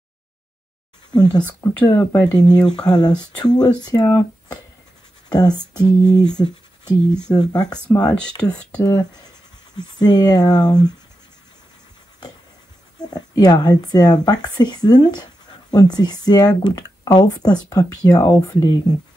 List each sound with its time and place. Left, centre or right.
1.1 s speech: centre
7.7 s speech: centre
8.9 s speech: centre
13.0 s speech: centre